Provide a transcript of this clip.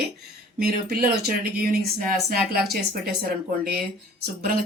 మీరు పిల్లలు వచ్చేటప్పటికి ఈవినింగ్ స్నాక్ లాగా చేసి పెట్టేశారనుకోండి, శుభ్రంగా.